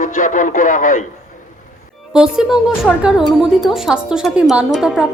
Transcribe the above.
উদযাপন করা হয়। পশ্চিমবঙ্গ সরকার অনুমোদিত স্বাস্থ্যসাথী মান্যতাপ্রাপ্ত।